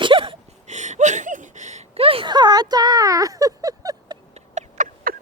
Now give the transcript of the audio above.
ขาจ้า